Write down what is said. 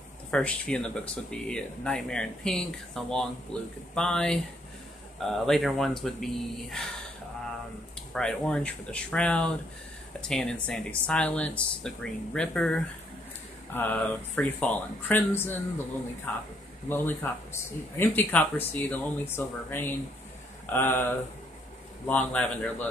The first few in the books would be Nightmare in Pink, The Long Blue Goodbye. Later ones would be Bright Orange for the Shroud, A Tan and Sandy Silence, The Green Ripper, Free Fall in Crimson, The Lonely Copper Sea, Empty Copper Sea, The Lonely Silver Rain, Long Lavender.